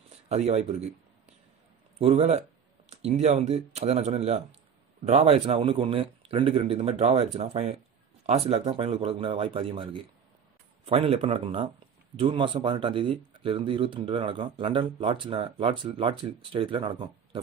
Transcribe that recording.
அதிக வாய்ப்பு இருக்குது. ஒருவேளை இந்தியா வந்து, அதான் நான் சொன்னேன் இல்லையா, ட்ரா ஆயிடுச்சுன்னா 1-1, 2-2 இந்த மாதிரி ட்ரா ஆயிடுச்சுன்னா ஆஸ்திரேலியாவுக்கு தான் ஃபைனலுக்கு போகிறதுக்கு வாய்ப்பு அதிகமாக இருக்குது. ஃபைனல் எப்போ நடக்கும்னா ஜூன் மாதம் 18ஆம் தேதியிலிருந்து 22 நடக்கும். லண்டன் லார்ட்ஸில் ஸ்டேடியத்தில் நடக்கும். இந்த.